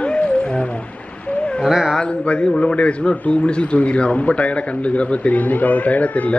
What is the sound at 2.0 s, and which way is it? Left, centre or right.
A man's voice, left.